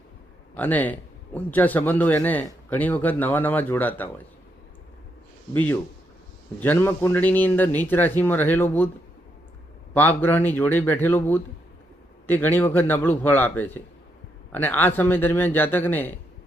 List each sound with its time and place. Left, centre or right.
0.5 s a man's voice: centre
6.6 s a man's voice: centre
9.9 s a man's voice: centre